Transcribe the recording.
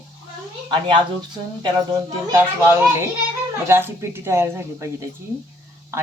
आणि आज उपसून त्याला 2-3 तास वाळवले. मग अशी पिठी तयार झाली पाहिजे त्याची.